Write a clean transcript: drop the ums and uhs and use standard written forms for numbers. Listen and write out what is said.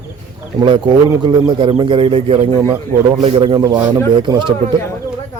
നമ്മളെ കോവിൽമുക്കിൽ നിന്ന് കരിമ്പിൻകരയിലേക്ക് ഇറങ്ങി വന്ന ഗോഡൗണിലേക്ക് ഇറങ്ങി വന്ന വാഹനം ബ്രേക്ക് നഷ്ടപ്പെട്ട്.